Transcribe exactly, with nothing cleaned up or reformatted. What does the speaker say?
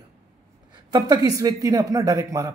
तब तक इस व्यक्ति ने अपना डायरेक्ट मारा।